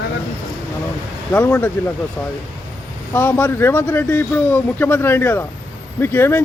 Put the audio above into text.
నల్గొండ జిల్లాకు వస్తుంది. మరి రేవంత్ రెడ్డి ఇప్పుడు ముఖ్యమంత్రి అయింది కదా, మీకు ఏమేం?